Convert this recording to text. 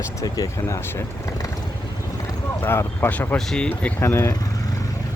থেকে এখানে আসে। তার পাশাপাশি এখানে।